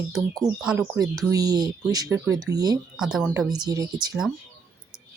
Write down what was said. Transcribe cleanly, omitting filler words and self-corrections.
একদম খুব ভালো করে ধুইয়ে, পরিষ্কার করে ধুইয়ে আধা ঘন্টা ভিজিয়ে রেখেছিলাম।